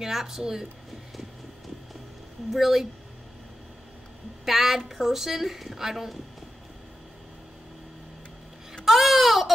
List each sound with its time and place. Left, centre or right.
0.0 s a woman's voice: centre
2.5 s speech: centre
4.5 s a woman's voice: centre
8.8 s baby cry: centre